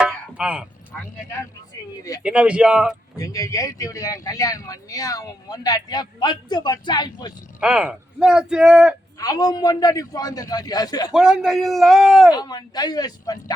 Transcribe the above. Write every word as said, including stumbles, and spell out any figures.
ஆ. அங்கதான் விஷயம் இது. என்ன விஷயம்? எங்க எழுத்து வீட்டுக்காரன் கல்யாணம் பண்ணி அவன் பொண்டாட்டியா பத்து வருஷம் ஆகி போச்சு. ஆ. என்னாச்சு? அவன் பொண்டாட்டி குழந்தை கிடையாது. குழந்தை இல்ல. அவன் டைவர்ஸ் பண்ணிட்டான்.